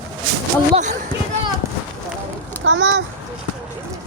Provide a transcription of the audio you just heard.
Allah. Tamam.